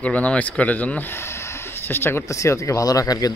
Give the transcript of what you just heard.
করবেন আমার স্কোয়াডের জন্য। চেষ্টা করতেছি ওদেরকে ভালো রাখার।